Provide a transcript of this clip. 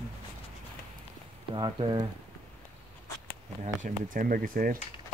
Den habe ich im Dezember gesät.